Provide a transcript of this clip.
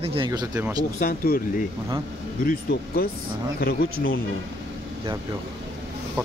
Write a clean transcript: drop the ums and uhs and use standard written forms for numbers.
Keyin ko'rsatay mashina. 94lik 109 43 00. Gap yo'q.